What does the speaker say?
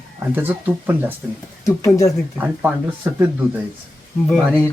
आणि त्याचं तूप पण जास्त निघतं. तूप पण जास्त निघते. आणि पांढरं सफेद दूध आहे. आणि.